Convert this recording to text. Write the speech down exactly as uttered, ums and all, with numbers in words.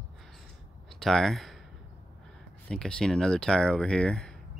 Tire. I think I seen another tire over here.